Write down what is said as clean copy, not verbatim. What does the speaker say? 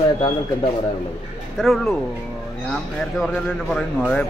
താങ്കൾക്ക് എന്താ പറയാനുള്ളത്? ഇത്രേ ഉള്ളൂ. ഞാൻ നേരത്തെ പറഞ്ഞല്ലോ തന്നെ പറയുന്നു. അതായത്.